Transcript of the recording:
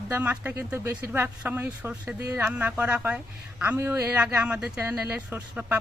পাবদা মাছটা কিন্তু বেশিরভাগ সময় সর্ষে দিয়ে রান্না করা হয়। আমিও এর আগে আমাদের চ্যানেলে সর্ষে।